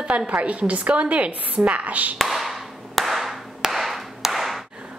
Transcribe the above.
Fun part, you can just go in there and smash.